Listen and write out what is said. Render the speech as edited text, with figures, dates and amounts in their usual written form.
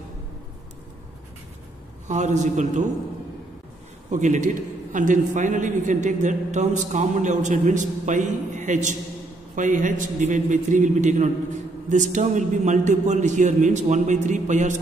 R is equal to, okay, let it, and then finally we can take the terms commonly outside, means pi h divided by 3 will be taken out. This term will be multiplied here, means 1 by 3 pi r.